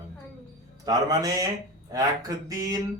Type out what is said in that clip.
তার মানে একদিন।